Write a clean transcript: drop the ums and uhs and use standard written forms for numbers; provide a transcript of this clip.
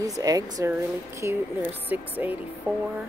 These eggs are really cute. They're $6.84.